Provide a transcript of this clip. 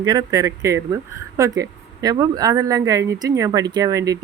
തിരക്കായിരുന്നു. ഓക്കെ, അപ്പം അതെല്ലാം കഴിഞ്ഞിട്ട് ഞാൻ പഠിക്കാൻ വേണ്ടിയിട്ട്.